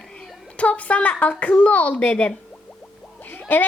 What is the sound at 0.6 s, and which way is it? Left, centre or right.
A woman's voice, left.